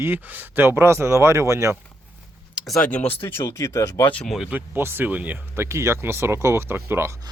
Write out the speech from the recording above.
І Т-образне наварювання. Задні мости, чулки теж бачимо, йдуть посилені, такі як на 40-х тракторах.